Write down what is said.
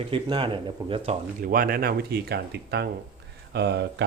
ในคลิปหน้าเนี่ยเดี๋ยวผมจะสอนหรือว่าแนะนำวิธีการติดตั้ง